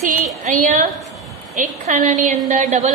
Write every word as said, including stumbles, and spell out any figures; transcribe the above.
પછી અહીંયા એક ખાનાની અંદર ડબલ.